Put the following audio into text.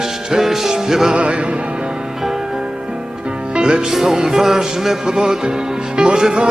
Jeszcze śpiewają. Lecz są ważne powody, może.